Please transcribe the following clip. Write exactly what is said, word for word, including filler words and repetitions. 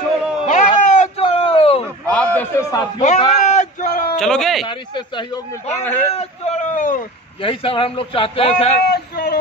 आप जैसे साथियों का चलोगे से सहयोग मिलता रहे, यही सब हम लोग चाहते हैं सर।